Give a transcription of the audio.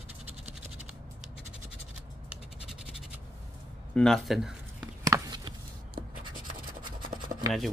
Nothing. Imagine.